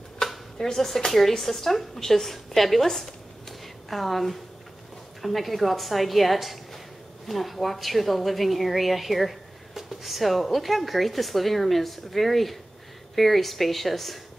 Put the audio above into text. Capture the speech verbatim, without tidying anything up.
There's a security system, which is fabulous. Um, I'm not gonna go outside yet. I'm gonna walk through the living area here. So look how great this living room is. Very, very spacious.